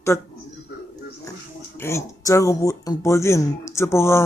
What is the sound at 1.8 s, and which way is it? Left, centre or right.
Speech, centre.